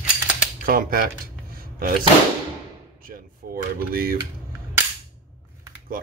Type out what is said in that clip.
Compact. This is Gen 4, I believe. Glock.